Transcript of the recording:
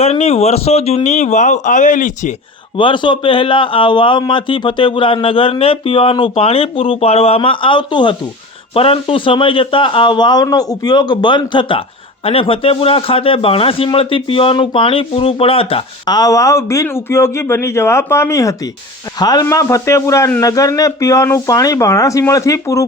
નગરની વર્ષો જૂની વાવ આવેલી છે. વર્ષો પહેલાં આ વાવમાંથી ફતેપુરા નગરને પીવાનું પાણી પૂરું પાડવામાં આવતું હતું, પરંતુ સમય જતાં આ વાવનો ઉપયોગ બંધ થતાં અને ફતેપુરા ખાતે બાણાસીમળથી પીવાનું પાણી પૂરું પડાતા આ વાવ બિન ઉપયોગી બની જવા પામી હતી. હાલમાં ફતેપુરા નગરને પીવાનું પાણી બાણાસીમળથી પૂરું